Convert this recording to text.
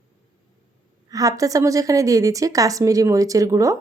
Half চা চামচ এখানে দিয়ে দিচ্ছি কাশ্মীরি মরিচের গুঁড়ো।